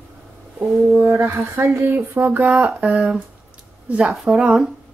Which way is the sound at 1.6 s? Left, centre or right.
Right.